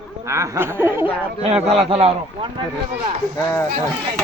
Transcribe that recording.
হ্যাঁ, চালা, চালা আরো।